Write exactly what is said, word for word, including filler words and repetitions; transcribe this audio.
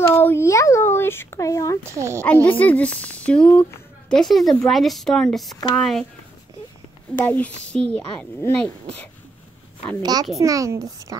Yellowish crayon. Okay, and this is the Sue. This is the brightest star in the sky that you see at night. I'm making. That's not in the sky.